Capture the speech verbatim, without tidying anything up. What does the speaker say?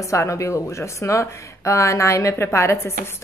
Stvarno bilo užasno. Naime, preparat se